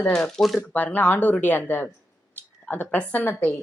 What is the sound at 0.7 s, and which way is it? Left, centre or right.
Speech, left.